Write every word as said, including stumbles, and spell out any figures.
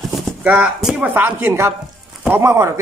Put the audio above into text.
ก็มีมาสามชิ้นครับออกมาหอด.